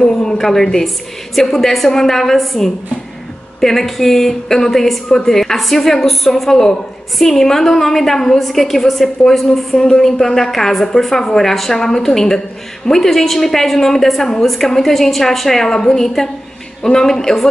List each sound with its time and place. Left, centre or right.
0.0 s a woman's voice: centre